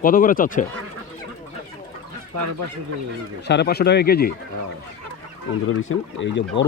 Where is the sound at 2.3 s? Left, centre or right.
Right.